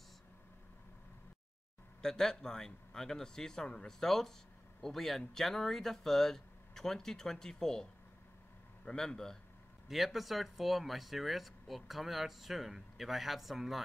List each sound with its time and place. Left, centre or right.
2.0 s speech: centre
8.8 s speech: centre
9.8 s speech: centre